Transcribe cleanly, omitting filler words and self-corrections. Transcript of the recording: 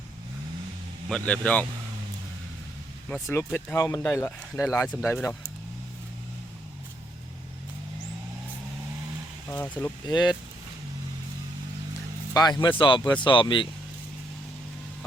หมดเลยพี่น้อง มาสรุปเห็ดเฮามันได้ละได้หลายสำใดพี่น้อง สรุปเห็ด ไปเมื่อสอบเพื่อสอบอีก